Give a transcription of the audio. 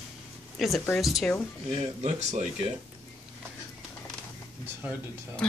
Is it bruised too? Yeah, it looks like it. It's hard to tell.